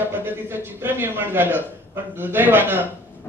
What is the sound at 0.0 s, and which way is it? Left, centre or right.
A man's voice, right.